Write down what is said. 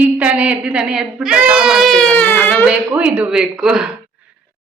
ಈಗ ತಾನೇ ಎದ್ದಿದ್ದಾನೆ, ಎದ್ಬಿಟ್ಟು ಹಠ ಮಾಡ್ತಿದ್ದಾನೆ, ಅದು ಬೇಕು ಇದು ಬೇಕು.